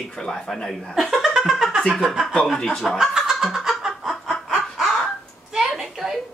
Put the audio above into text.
Secret life, I know you have. Secret bondage life. Don't go.